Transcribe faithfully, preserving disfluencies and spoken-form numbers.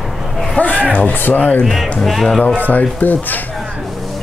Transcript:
Outside, there's that outside pitch.